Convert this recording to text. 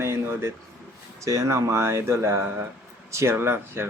Inulit. So yan lang mga idol, share lang, share.